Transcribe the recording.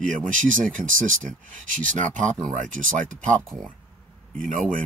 Yeah, when she's inconsistent, she's not popping right, just like the popcorn. You know,